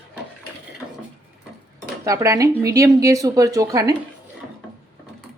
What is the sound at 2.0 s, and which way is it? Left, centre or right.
A woman's voice, centre.